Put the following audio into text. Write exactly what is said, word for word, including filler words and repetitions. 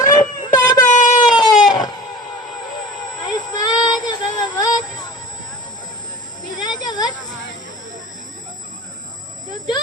બાબા. આયુષ્માન ભવ વત્સ, વિરાજ વત્સ. જો.